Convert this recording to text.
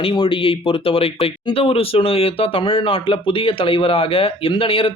கனிமொழியை பொறுத்தவரை இந்த ஒரு சூழ்நிலையை தான் தமிழ்நாட்டில் புதிய தலைவராக எந்த நேரத்தில்.